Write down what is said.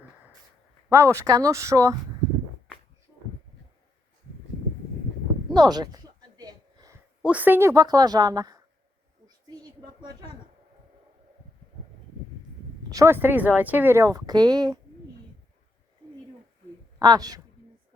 Бабушка, ну що? Ножик. Що, а де? У синіх баклажанах. У синіх баклажанах? Щось різала, чи вірьовки? Ні, це вірьовки. А що?